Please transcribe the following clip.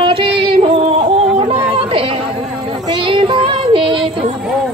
Tsis mus ua no tes, tes ntag nyem tus.